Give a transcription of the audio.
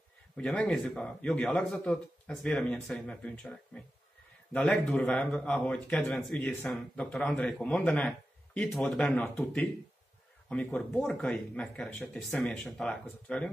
Ugye megnézzük a jogi alakzatot, ez véleményem szerint már bűncselekmény. De a legdurvább, ahogy kedvenc ügyészem dr. Andrejko mondaná, itt volt benne a tuti, amikor Borkai megkeresett és személyesen találkozott velünk.